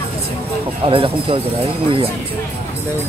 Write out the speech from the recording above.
Ở đây là không chơi cái đấy, nguy hiểm.